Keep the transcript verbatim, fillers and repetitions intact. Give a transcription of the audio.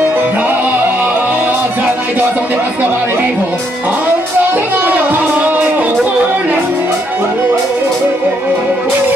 じゃないと遊んでますか、 Party people。